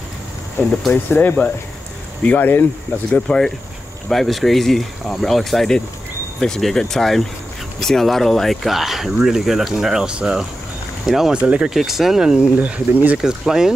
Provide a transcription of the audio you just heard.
In the place today, but we got in. That's a good part. The vibe is crazy. We're all excited. I think it's gonna be a good time. We've seen a lot of like really good looking girls. So, you know, once the liquor kicks in and the music is playing.